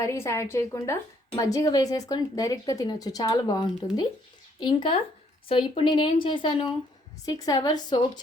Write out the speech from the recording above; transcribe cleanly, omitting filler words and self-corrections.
Curries add చేయకుండా మజ్జిగ వేసేసుకొని డైరెక్ట్గా తినొచ్చు, చాలా బాగుంటుంది. ఇంకా సో ఇప్పుడు నేనేం చేశాను, 6 అవర్స్ సోక్.